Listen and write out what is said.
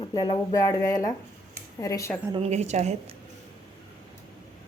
आपल्याला उभ्या आडव्या याला रेषा घालून घ्यायच्या आहेत.